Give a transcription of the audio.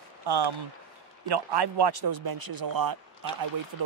I've watched those benches a lot. I wait for those.